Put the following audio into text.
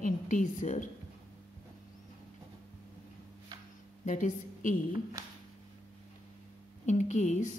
Integer, that is a, in case.